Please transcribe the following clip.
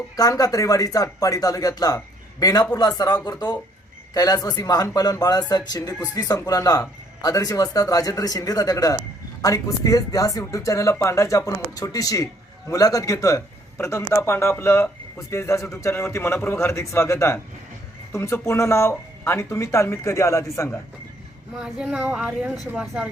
कानकात्रेवाडीचा आटपाडी तालुक्यातला बेनापूरला सराव करतो. कैलासवासी महान पैलवान बाळासाहेब शिंदे कुस्ती संकुलांना आदर्श वस्ताद राजेंद्र शिंदे त्याकडं आणि कुस्ती हेच ध्यास युट्यूब चॅनलला पांडाची आपण छोटीशी मुलाखत घेतोय. प्रथमतः पांडा, आपलं कुस्ती हेच ध्यास युट्यूब चॅनलवरती मनपूर्वक हार्दिक स्वागत आहे. तुमचं पूर्ण नाव आणि तुम्ही तालमीत कधी आला ते सांगा. माझे नाव आर्यन सुभाष.